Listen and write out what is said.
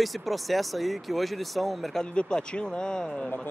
Esse processo aí que hoje eles são Mercado Líder Platino, né?